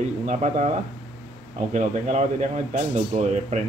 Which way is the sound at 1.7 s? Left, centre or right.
Right.